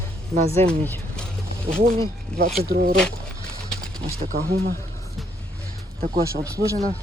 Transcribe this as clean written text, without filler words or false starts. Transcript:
На зимній гумі 22 року. Ось така гума. Також обслужена.